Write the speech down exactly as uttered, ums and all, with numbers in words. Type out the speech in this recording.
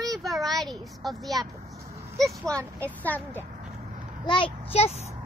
Three varieties of the apples. This one is Sunday. Like just.